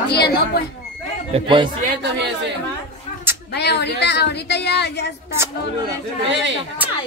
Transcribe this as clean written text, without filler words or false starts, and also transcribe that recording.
Y no, pues. Después. Es cierto, fíjese. Vaya, ahorita ya está todo.